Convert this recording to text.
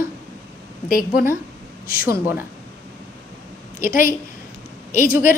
দেখব না, শুনবো না। এটাই এই যুগের।